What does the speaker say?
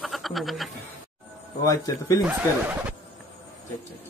ও আচ্ছা, তো ফিলিংস করে। আচ্ছা, আচ্ছা, আচ্ছা।